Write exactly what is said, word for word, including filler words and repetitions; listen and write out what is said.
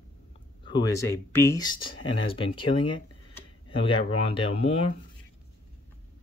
who is a beast and has been killing it. And we got Rondale Moore.